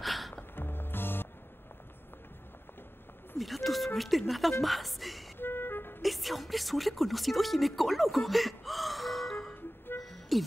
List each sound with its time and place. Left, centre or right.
0.0 s music: centre
0.6 s music: left
3.3 s a woman's voice: centre
5.4 s music: left
6.0 s speech: centre
10.0 s music: centre